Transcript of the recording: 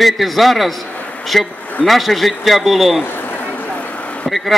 Зараз, щоб наше життя було прекрасним.